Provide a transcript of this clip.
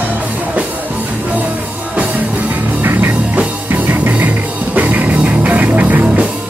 (no speech)